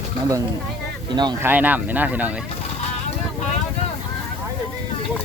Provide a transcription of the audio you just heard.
มาเบิ่งพี่น้องขายน้ำนี่นะพี่น้องเอ้ย